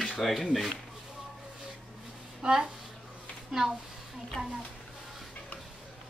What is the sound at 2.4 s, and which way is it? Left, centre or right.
A child's voice, centre.